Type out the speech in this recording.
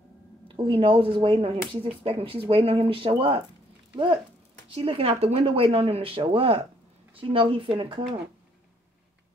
Who he knows is waiting on him. She's expecting, she's waiting on him to show up. Look, she looking out the window waiting on him to show up. She know he finna come.